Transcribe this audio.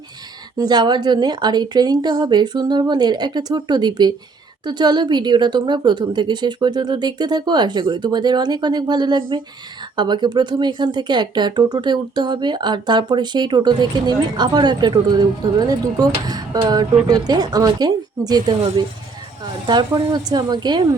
যাওয়ার জন্যে। আর এই ট্রেনিংটা হবে সুন্দরবনের একটা ছোট্ট দ্বীপে। তো চলো ভিডিওটা তোমরা প্রথম থেকে শেষ পর্যন্ত দেখতে থাকো, আশা করি তোমাদের অনেক অনেক ভালো লাগবে। আমাকে প্রথমে এখান থেকে একটা টোটোতে উঠতে হবে, আর তারপরে সেই টোটো থেকে নেমে আবারও একটা টোটোতে উঠতে হবে, মানে দুটো টোটোতে আমাকে যেতে হবে। আর তারপরে হচ্ছে আমাকে